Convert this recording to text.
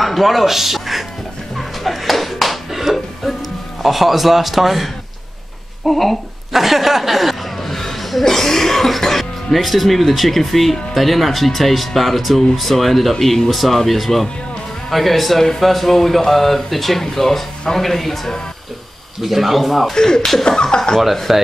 Swallow it. As hot as last time? Next is me with the chicken feet. They didn't actually taste bad at all, so I ended up eating wasabi as well. Okay, so first of all we got the chicken claws. How am I going to eat it? With your mouth. What a face.